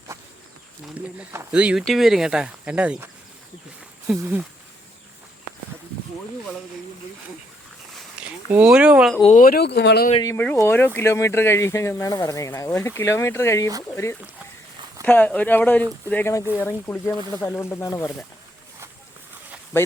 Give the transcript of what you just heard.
ഇത് യൂട്യൂബ് വരും കേട്ടാ, കണ്ടാ മതി. ഓരോ വളവ് കഴിയുമ്പോഴും ഓരോ കിലോമീറ്റർ കഴിയുമെന്നാണ് പറഞ്ഞേക്കണത്. ഓരോ കിലോമീറ്റർ കഴിയുമ്പോൾ ഒരു അവിടെ ഒരു ഇതേ കണക്ക് ഇറങ്ങി കുളിക്കാൻ പറ്റുന്ന സ്ഥലമുണ്ടെന്നാണ് പറഞ്ഞത്.